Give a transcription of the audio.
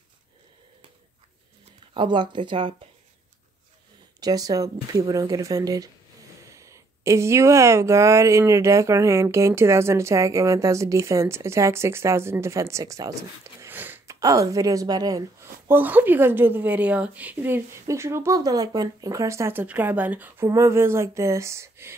I'll block the top, just so people don't get offended. If you have God in your deck or hand, gain 2,000 attack and 1,000 defense. Attack 6,000, defense 6,000. Oh, the video's about to end. Well, I hope you guys enjoyed the video. If you did, make sure to blow up that like button and crush that subscribe button for more videos like this.